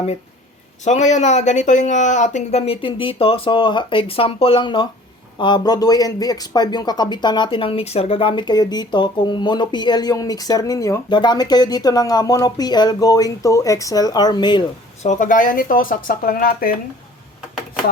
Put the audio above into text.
So ngayon na ganito yung ating gagamitin dito. So example lang, no. Broadway NVX5 yung kakabitan natin ng mixer. Gagamit kayo dito kung mono PL yung mixer ninyo. Gagamit kayo dito ng mono PL going to XLR male. So kagaya nito, saksak lang natin.